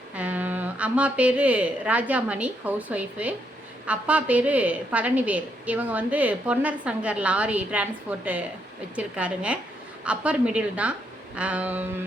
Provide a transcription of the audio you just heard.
அம்மா பேர் Rajamani, house wife. அப்பா பேர் பழனிவேல். இவங்க வந்து Ponnar Shankar lorry transport வச்சுருக்காருங்க. Upper middle தான்.